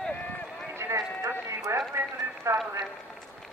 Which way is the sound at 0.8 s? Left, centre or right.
Right.